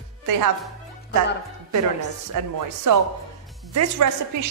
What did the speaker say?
They have that bitterness and moist. So this recipe